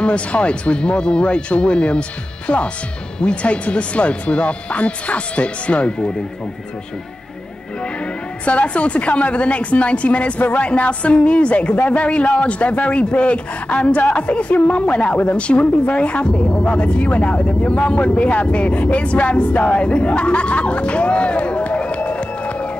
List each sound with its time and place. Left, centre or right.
0.0 s a man's voice: left
7.8 s a man's voice: left
11.7 s speech: left
12.1 s a man's voice: left